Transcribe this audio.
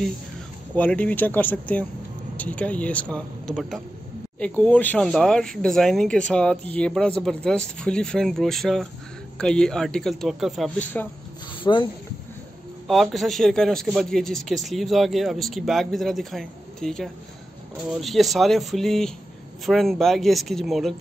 Quality भी check कर सकते हैं, ठीक है। ये इसका दुपट्टा एक और शानदार डिज़ाइनिंग के साथ, ये बड़ा ज़बरदस्त फुली फ्रंट ब्रोशा का ये आर्टिकल तवक्कल फैब्रिक्स का फ्रंट आपके साथ शेयर करें। उसके बाद ये जिसके स्लीव्स आ गए, अब इसकी बैक भी ज़रा दिखाएं, ठीक है। और ये सारे fully front back, ये इसकी जो मॉडल।